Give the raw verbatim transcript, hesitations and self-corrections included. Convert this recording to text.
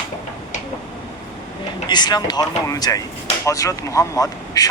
ইসলাম ধর্ম অনুযায়ী হজরত মুহাম্মদ।